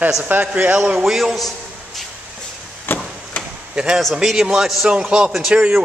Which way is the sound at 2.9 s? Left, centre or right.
Left.